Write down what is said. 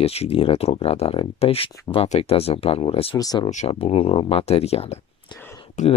Și din retrogradare în Pești, vă afectează în planul resurselor și al bunurilor materiale. Prin